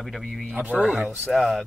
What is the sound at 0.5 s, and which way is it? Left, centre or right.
Speech, right.